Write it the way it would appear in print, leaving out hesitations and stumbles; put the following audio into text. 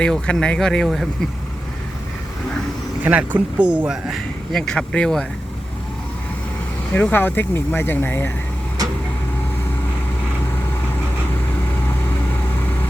เร็วคันไหนก็เร็วครับ ขนาดคุณปู่อ่ะ ยังขับเร็วอ่ะ ไม่รู้เขาเอาเทคนิคมาจากไหนอ่ะ